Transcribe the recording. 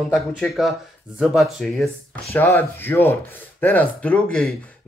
On tak ucieka. Zobaczcie, jest czadzior. Teraz drugiej.